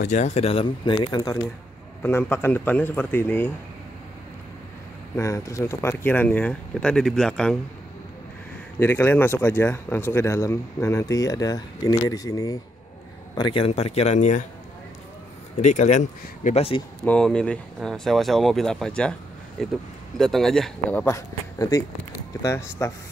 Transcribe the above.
Aja ke dalam. Nah, ini kantornya. Penampakan depannya seperti ini. Nah, terus untuk parkirannya kita ada di belakang. Jadi kalian masuk aja langsung ke dalam. Nah, nanti ada ininya di sini, parkiran-parkirannya. Jadi kalian bebas sih mau milih sewa-sewa mobil apa aja, itu datang aja, nggak apa-apa. Nanti kita staff.